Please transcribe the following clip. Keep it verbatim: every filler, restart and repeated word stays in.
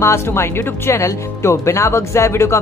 Mastermind YouTube channel. तो बिना वक्त ज़ाया वीडियो का।